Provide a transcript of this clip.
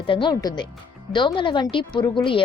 ఉంటుంది. దోమల వంటి పురుగులు.